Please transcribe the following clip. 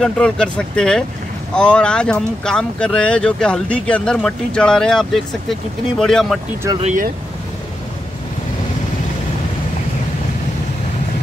Control कर सकते हैं। और आज हम काम कर रहे हैं जो कि हल्दी के अंदर मट्टी चढ़ा रहे हैं। आप देख सकते हैं कितनी बढ़िया मट्टी चढ़ रही है।